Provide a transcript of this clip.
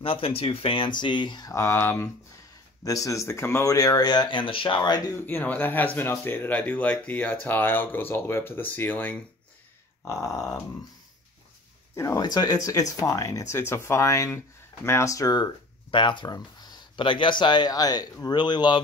Nothing too fancy. This is the commode area and the shower. I do, you know, that has been updated. I do like the tile, goes all the way up to the ceiling. You know, it's fine. It's a fine master bathroom. But I guess I really love